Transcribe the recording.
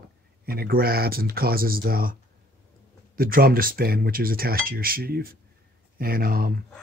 and it grabs and causes the drum to spin, which is attached to your sheave. And